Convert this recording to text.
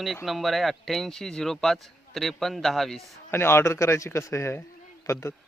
एक नंबर आहे 8805531020. आणि ऑर्डर करायची कसं हे आहे पद्धत?